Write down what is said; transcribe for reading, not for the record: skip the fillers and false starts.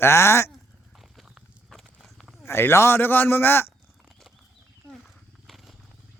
อะ ไอ้ล้อเดี๋ยวก่อนมึงอะ